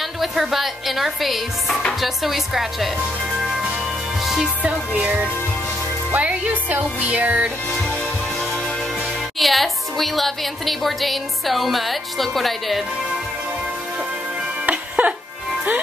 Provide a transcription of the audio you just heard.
With her butt in our face, just so we scratch it. She's so weird. Why are you so weird? Yes, we love Anthony Bourdain so much. Look what I did.